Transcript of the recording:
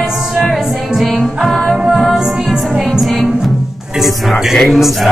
Sure is aging. Our walls need some painting. It's not Gangnam Style.